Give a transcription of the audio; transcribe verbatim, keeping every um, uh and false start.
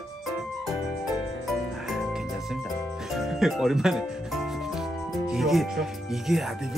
아, 괜찮습니다. 오랜만에 이게 이게 아들.